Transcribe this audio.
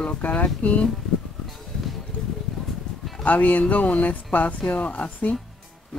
Colocar aquí, habiendo un espacio así.